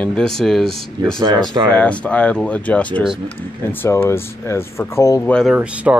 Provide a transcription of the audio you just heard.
And this is our fast idle adjuster. Okay. And so as for cold weather, start.